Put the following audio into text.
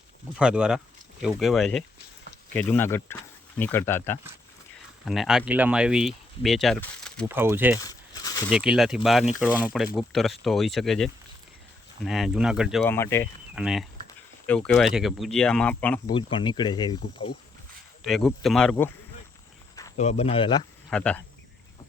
ગુફા દ્વારા એવું કહેવાય છે કે જુનાગઢ નીકળતા હતા. અને આ કિલ્લામાં એવી બે ચાર ગુફાઓ છે કે જે કિલ્લાથી બહાર નીકળવાનો પણ એક ગુપ્ત રસ્તો હોઈ શકે છે અને જુનાગઢ જવા માટે. અને એવું કહેવાય છે કે ભુજિયામાં પણ ભુજ પણ નીકળે છે એવી ગુફાઓ. તો એ ગુપ્ત માર્ગો એવા બનાવેલા હતા.